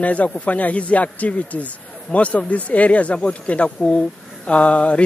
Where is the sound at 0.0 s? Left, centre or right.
Left.